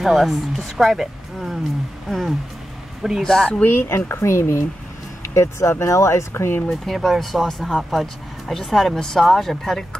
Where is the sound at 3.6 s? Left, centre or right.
Left.